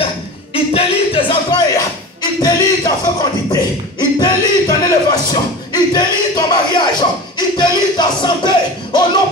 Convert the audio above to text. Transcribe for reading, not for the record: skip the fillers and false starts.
Il délivre tes entrailles. Il délivre ta fécondité. Il délivre ton élévation. Il délivre ton mariage. Il délivre ta santé. Au nom